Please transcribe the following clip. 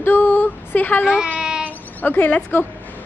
Do say hello. Hi. Okay, let's go.